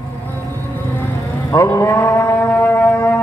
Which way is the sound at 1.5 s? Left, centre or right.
Left.